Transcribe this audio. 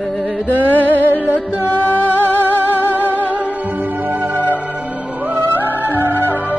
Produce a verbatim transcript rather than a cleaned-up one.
Fedeltà.